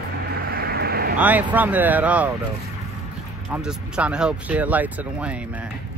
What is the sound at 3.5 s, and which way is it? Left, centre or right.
Speech, centre.